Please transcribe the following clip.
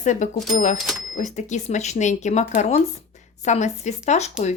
Себе купила ось такий смачненький макарон саме з фісташкою.